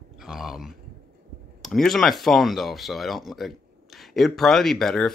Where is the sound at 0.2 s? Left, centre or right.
Centre.